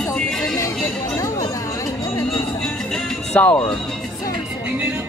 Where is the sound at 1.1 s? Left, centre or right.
Left.